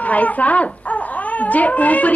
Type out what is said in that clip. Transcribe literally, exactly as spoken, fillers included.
भाई साहब, जे ऊपरी।